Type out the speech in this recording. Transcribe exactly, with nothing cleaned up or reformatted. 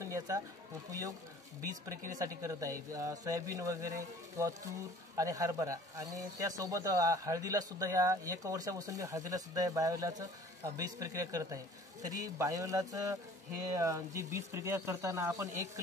याचा उपयोग बीज प्रक्रियेसाठी करत आहे. सोयाबीन वगैरे किंवा तूर आणि हरभरा आणि त्यासोबत हळदीला सुद्धा या एक वर्षापासून मी हळदीला सुद्धा या बायोलाचं बीज प्रक्रिया करत आहे. तरी बायोलाचं हे जी बीज प्रक्रिया करताना आपण एक.